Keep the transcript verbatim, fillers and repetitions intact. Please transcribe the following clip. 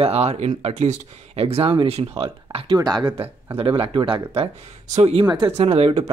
Are in at least examination hall activate ಆಗುತ್ತೆ ಅಂತ ಟೈಮಲ್ಲಿ ಆಕ್ಟಿವೇಟ್ ಆಗುತ್ತೆ. ಸೊ ಈ ಮೆಥಡ್ಸನ್ನು ದಯವಿಟ್ಟು.